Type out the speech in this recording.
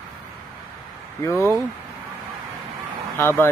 Yung haba.